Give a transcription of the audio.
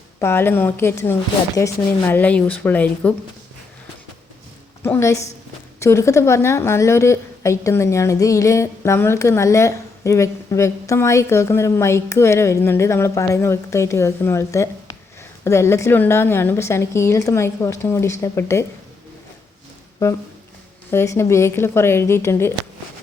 പാലം നോക്കി വെച്ച് നിങ്ങൾക്ക് അത്യാവശ്യത്തിന് നല്ല യൂസ്ഫുൾ ആയിരിക്കും. അപ്പം ഗൈസ്, ചുരുക്കത്തിൽ പറഞ്ഞാൽ നല്ലൊരു ഐറ്റം തന്നെയാണിത്. ഇതിൽ നമ്മൾക്ക് നല്ല ഒരു വ്യക്തമായി കേൾക്കുന്നൊരു മൈക്ക് വരെ വരുന്നുണ്ട്, നമ്മൾ പറയുന്ന വ്യക്തമായിട്ട് കേൾക്കുന്ന പോലത്തെ. അത് എല്ലാത്തിലും ഉണ്ടാകുന്നതാണ്. പക്ഷെ എനിക്ക് ഇതിലത്തെ മൈക്ക് കുറച്ചും കൂടി ഇഷ്ടപ്പെട്ട്. അപ്പം ഗൈസിന്റെ ബേക്കിൽ കുറേ എഴുതിയിട്ടുണ്ട്.